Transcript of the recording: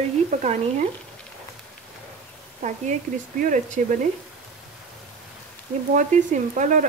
ही पकानी है ताकि ये क्रिस्पी और अच्छे बने। ये बहुत ही सिंपल और